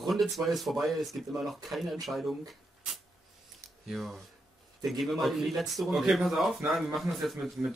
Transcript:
Runde 2 ist vorbei, es gibt immer noch keine Entscheidung. Ja. Dann gehen wir mal in die letzte Runde. Okay, pass auf, nein, wir machen das jetzt mit.